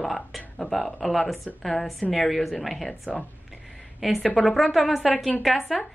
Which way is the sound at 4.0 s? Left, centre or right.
Centre.